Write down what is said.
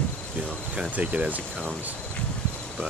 You know, kind of take it as it comes. But